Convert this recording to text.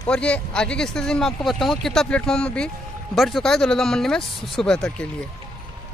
और ये आगे की स्थिति में आपको बताऊंगा कितना प्लेटफॉर्म अभी बढ़ चुका है दलौदा मंडी में सुबह तक के लिए।